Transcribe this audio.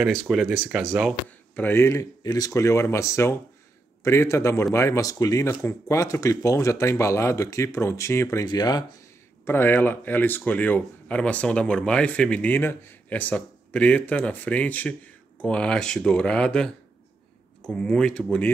A escolha desse casal, para ele, ele escolheu a armação preta da Mormaii masculina com 4 clipons, já está embalado aqui, prontinho para enviar. Para ela, ela escolheu a armação da Mormaii feminina, essa preta na frente com a haste dourada, com muito bonita.